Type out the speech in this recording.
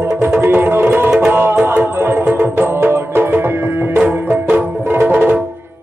ವೇಣುಗೋಪಾಲನು.